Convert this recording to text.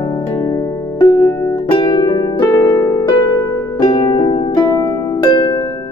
(no speech)